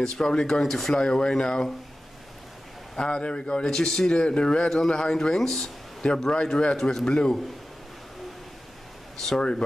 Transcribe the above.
It's probably going to fly away now. Ah, there we go. Did you see the red on the hindwings? They're bright red with blue. Sorry.